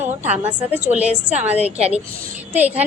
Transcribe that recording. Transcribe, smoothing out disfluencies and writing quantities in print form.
ও ঠাম্মার সাথে চলে এসছে আমাদের এখানে। তো এখানে।